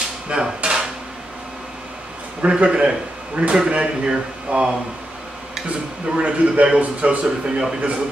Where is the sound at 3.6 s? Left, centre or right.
Right.